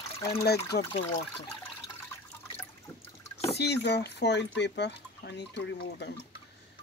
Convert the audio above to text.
And let's drop the water. See the foil paper, I need to remove them.